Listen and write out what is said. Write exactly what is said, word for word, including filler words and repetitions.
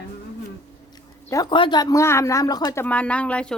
เดี๋ยวก็จะเมื่ออาบน้ำแล้วก็จะมานั่งไลฟ์สด.